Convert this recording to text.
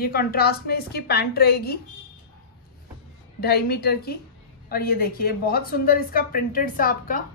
ये कंट्रास्ट में इसकी पैंट रहेगी 2.5 मीटर की। और ये देखिए बहुत सुंदर इसका प्रिंटेड सा आपका।